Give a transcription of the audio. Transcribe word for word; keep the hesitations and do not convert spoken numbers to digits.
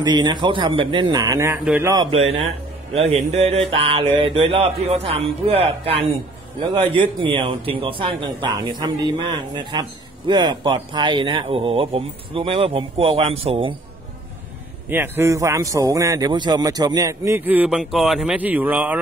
ดีนะเขาทำแบบแน่นหนานะโดยรอบเลยนะเราเห็นด้วยด้วยตาเลยโดยรอบที่เขาทำเพื่อกันแล้วก็ยึดเหนี่ยวสิ่งก่อสร้างต่างๆเนี่ยทำดีมากนะครับเพื่อปลอดภัยนะโอ้โหผมรู้ไหมว่าผมกลัวความสูง เนี่ยคือความสูงนะเดี๋ยวผู้ชมมาชมเนี่ยนี่คือบังกรใช่ไหมที่อยู่รอ